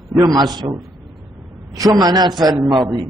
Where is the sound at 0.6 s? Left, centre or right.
Right.